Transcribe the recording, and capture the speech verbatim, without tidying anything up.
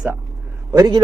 ഒരു കിലോ.